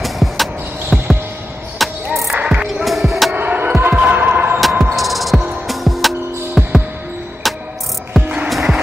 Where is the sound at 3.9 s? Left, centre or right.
Right.